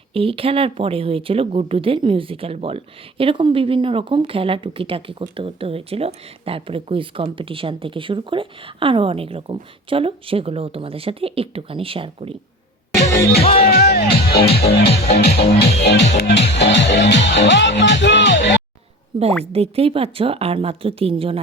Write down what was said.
এই খেলার পরে হয়েছিল গুড্ডুদের মিউজিক্যাল বল। এরকম বিভিন্ন রকম খেলা টুকিটাকি করতে করতে হয়েছিল। তারপরে কুইজ কম্পিটিশান থেকে শুরু করে আরও অনেক রকম। চলো সেগুলোও তোমাদের সাথে একটুখানি শেয়ার করি। ব্যাস দেখতেই পাচ্ছ আর মাত্র তিনজন।